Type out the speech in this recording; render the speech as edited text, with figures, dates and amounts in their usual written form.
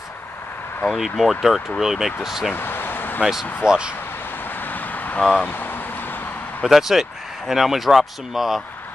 I'll need more dirt to really make this thing nice and flush. But that's it. And I'm going to drop some.